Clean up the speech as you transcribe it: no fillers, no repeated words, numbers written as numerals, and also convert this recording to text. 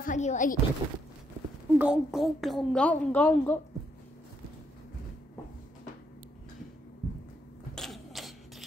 Huggy Wuggy. Go, go, go, go, go, go.